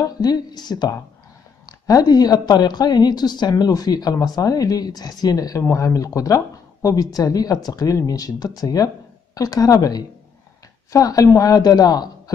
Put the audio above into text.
للاستطاعة. هذه الطريقة يعني تستعمل في المصانع لتحسين معامل القدرة وبالتالي التقليل من شدة التيار الكهربائي. فالمعادلة.